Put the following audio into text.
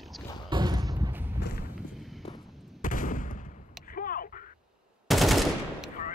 What's going on.